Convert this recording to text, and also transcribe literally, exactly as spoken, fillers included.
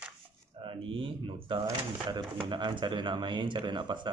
Uh, ni nota, ni cara penggunaan, cara nak main, cara nak pasang.